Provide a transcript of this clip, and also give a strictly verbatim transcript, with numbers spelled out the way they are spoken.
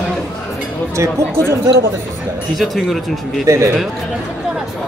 저희 포크 좀 새로 받을 수 있을까요? 디저트용으로 좀 준비해 드릴까요?